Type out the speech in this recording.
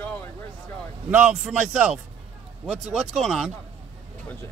No, for myself. What's going on?